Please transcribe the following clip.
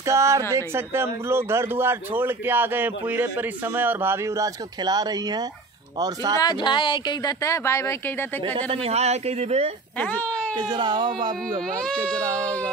नमस्कार, देख सकते हैं हम लोग घर द्वार छोड़ के आ गए हैं पूरे पर इस समय और भाभी युवराज को खिला रही हैं और साथ में हाय हाय कही देता है, बाय बाय कही देता है। बेटा तनी हाय हाय कह देबे। कजरावा बाबू हमार कजरावा।